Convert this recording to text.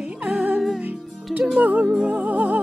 And tomorrow.